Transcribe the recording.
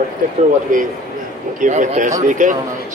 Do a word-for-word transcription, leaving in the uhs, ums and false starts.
Architecture, what we give with the S D K.